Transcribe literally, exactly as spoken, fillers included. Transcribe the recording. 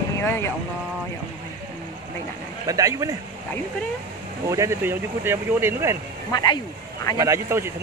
Ya, ya Allah, ya Allah. Hmm, baik nak nak. Badak Ayu mana? Ayu ke dia? Oh, dia ada tu yang baju kuda, yang baju oren tu kan? Mak Ayu. Mak Ayu tahu cik.